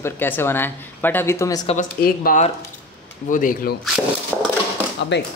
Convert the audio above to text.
पर कैसे बना है, बट अभी तुम इसका बस एक बार वो देख लो। अबे।